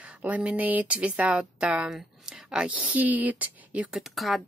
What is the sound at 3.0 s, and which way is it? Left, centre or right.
Speech, right.